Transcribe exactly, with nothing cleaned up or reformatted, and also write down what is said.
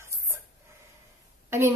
I mean,